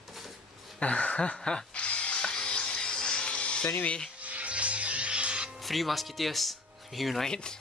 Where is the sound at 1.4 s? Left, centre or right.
Left.